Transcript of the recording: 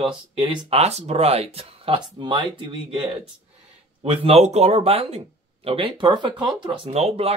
Because it is as bright as my TV gets with no color banding. Okay, perfect contrast, no black.